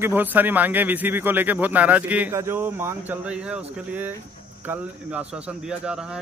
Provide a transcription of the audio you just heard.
की बहुत सारी मांगे, वीसीबी को लेकर बहुत नाराजगी का जो मांग चल रही है उसके लिए कल आश्वासन दिया जा रहा है।